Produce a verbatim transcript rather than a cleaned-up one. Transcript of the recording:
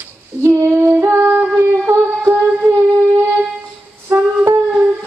ये राह हक है, संभल।